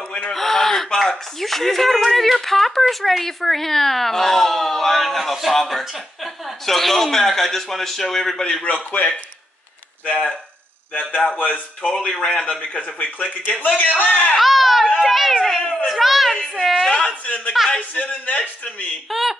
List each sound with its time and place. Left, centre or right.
0.3 s speech: centre
10.0 s speech: centre
10.9 s a man's voice: left
12.7 s speech: left
14.3 s a sound: centre
15.0 s a child's voice: centre
15.6 s a man's voice: centre
15.9 s speech: centre
17.7 s speech: left
19.0 s speech: centre